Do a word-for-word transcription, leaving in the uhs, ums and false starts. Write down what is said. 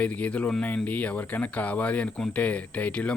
ఐదు గేదెలు ఉన్నాయండి. ఎవరికైనా కావాలి అనుకుంటే టైటిల్లో.